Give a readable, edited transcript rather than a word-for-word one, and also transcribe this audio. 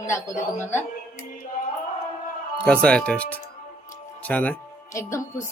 दाखवते तुम्हाला. कसं आहे टेस्ट? छान आहे. एकदम.